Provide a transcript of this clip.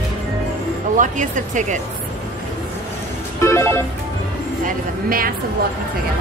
The luckiest of tickets. That is a massive lucky ticket.